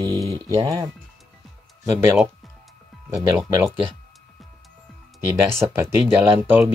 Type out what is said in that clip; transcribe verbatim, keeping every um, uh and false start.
Ya berbelok, berbelok-belok ya. Tidak seperti jalan tol.